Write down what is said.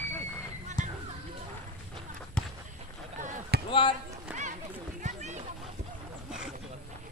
Keluar.